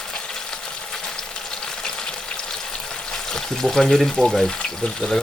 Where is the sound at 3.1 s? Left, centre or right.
Centre.